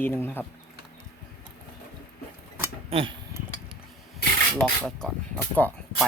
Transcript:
หนึ่งนะครับ ล็อกไว้ก่อน แล้วก็ไป